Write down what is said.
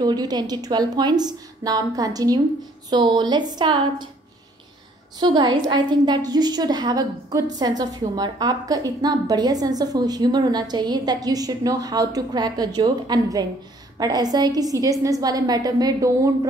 Told you 10 to 12 points. Now I'm continuing. So let's start. So guys, I think that you should have a good sense of humor. आपका इतना बढ़िया sense of humor होना चाहिए that you should know how to crack a joke and when. But ऐसा है कि seriousness वाले matter में don't.